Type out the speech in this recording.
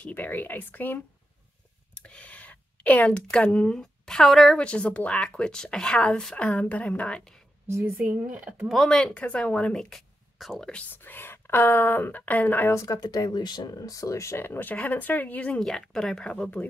Teaberry ice cream. And gunpowder, which is a black, which I have, but I'm not using at the moment because I want to make colors. And I also got the dilution solution, which I haven't started using yet, but I probably